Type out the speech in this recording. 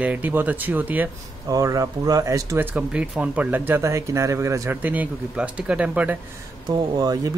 Clarity बहुत अच्छी होती है और पूरा edge to edge complete phone पर लग जाता है, किनारे वगैरह झड़ते नहीं है क्योंकि प्लास्टिक का टेम्पर्ड है। तो ये भी।